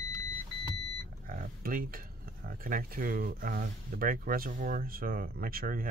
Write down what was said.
Bleed connect to the brake reservoir, so make sure you